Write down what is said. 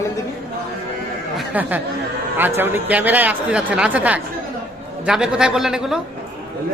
আচ্ছা, উনি ক্যামেরায় আসতে যাচ্ছেন। আচ্ছা থাক, যাবে কোথায় বললেন এগুলো?